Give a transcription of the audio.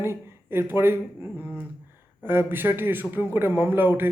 এরপরেই বিষয়টি সুপ্রিম কোর্টে মামলা ওঠে।